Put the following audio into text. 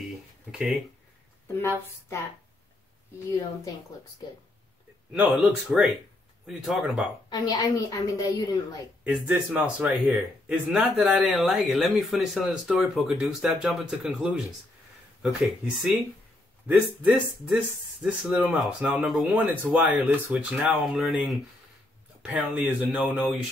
Okay. The mouse that you don't think looks good. No, it looks great. What are you talking about? I mean that you didn't like. It's this mouse right here. It's not that I didn't like it. Let me finish telling the story, Pokedude. Stop jumping to conclusions. Okay, you see? This little mouse. Now, number one, it's wireless, which now I'm learning apparently is a no-no. You